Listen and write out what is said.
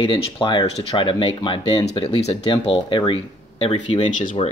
8-inch pliers to try to make my bends, but it leaves a dimple every few inches where